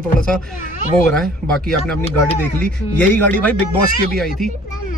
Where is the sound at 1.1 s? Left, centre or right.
Centre.